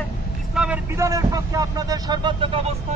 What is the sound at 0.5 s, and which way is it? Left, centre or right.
Speech, centre.